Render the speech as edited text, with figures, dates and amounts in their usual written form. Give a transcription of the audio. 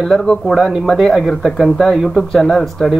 ಎಲ್ಲರಿಗೂ ಕೂಡ ನಿಮ್ಮದೇ ಆಗಿರ್ತಕ್ಕಂಥ YouTube channel study.